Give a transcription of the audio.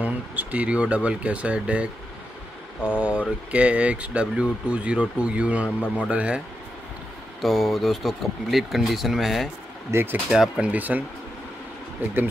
Stereo double cassette deck और KXW202U number model है। तो दोस्तों कंप्लीट कंडीशन में है, देख सकते हैं आप कंडीशन एकदम।